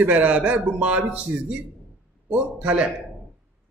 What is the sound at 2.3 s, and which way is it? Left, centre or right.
Speech, right.